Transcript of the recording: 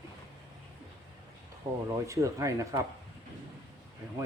ท่อร้อยเชือกให้นะครับ ไปห้อย